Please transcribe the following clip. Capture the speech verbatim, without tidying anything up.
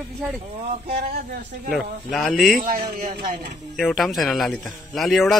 लु लाली एउटा पनि छैन, लाली त लाली एउटा।